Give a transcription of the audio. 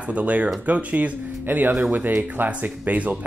With a layer of goat cheese and the other with a classic basil pesto.